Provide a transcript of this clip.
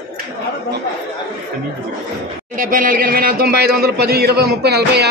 74, 84, 90, 510, 20, 30, 40.